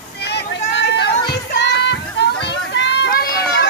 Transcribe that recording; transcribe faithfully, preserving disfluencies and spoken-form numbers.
Go, Lisa! Go, Lisa!